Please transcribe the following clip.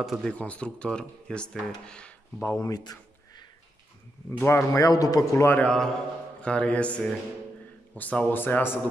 De constructor este Baumit. Doar mă iau după culoarea care iese sau o să iasă.